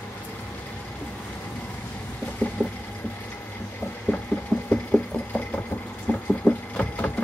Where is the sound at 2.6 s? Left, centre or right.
Left.